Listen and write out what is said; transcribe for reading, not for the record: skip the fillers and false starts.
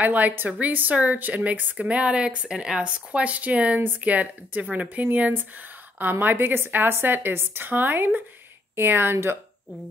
I like to research and make schematics and ask questions, get different opinions. My biggest asset is time and